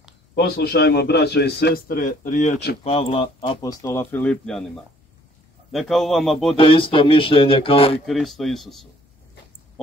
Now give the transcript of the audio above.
Poslušajmo, braćo i sestre, riječi Pavla apostola Filipljanima. Neka u vama bude isto mišljenje kao i Kristu Isusu.